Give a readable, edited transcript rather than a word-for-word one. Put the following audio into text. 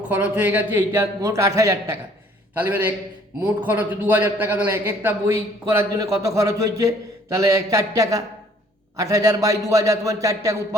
খরচ হয়ে গেছে এইটা মোট 8,000 টাকা। তাহলে এবার মোট খরচ 2,000 টাকা, তাহলে এক একটা বই করার জন্য কত খরচ হয়েছে? তাহলে 4 টাকা, 8,000 বাই 2,000 তোমার 4 টাকা।